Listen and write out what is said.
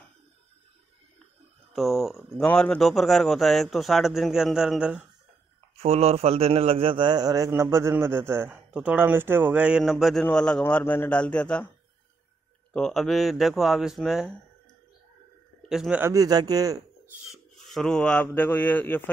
तो गंवार में दो प्रकार का होता है, एक तो 60 दिन के अंदर अंदर फूल और फल देने लग जाता है और एक 90 दिन में देता है। तो थोड़ा मिस्टेक हो गया, ये 90 दिन वाला गंवार मैंने डाल दिया था। तो अभी देखो आप इसमें अभी जाके शुरू हुआ। आप देखो ये।